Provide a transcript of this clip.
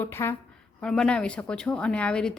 ટોઠા પણ બનાવી શકો છો અને આવી રીતે.